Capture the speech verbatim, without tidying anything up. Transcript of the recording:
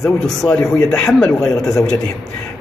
الزوج الصالح يتحمل غيرة زوجته.